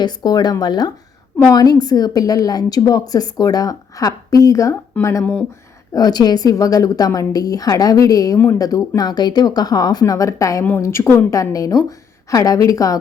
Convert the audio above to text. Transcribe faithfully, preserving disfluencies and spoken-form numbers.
చేసుకోవడం వల్ల మార్నింగ్స్ పిల్లల లంచ్ బాక్సెస్ కూడా హ్యాపీగా మనము చేసి ఇవ్వగలుగుతామండి. హడావిడి ఏముండదు. నాకైతే ఒక half an hour time ఉంచుకుంటాను నేను, హడావిడి కా.